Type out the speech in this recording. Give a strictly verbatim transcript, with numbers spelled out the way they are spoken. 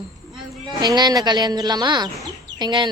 வெங்காயம் தக்காளி வந்துடலாமா? வெங்காயம்.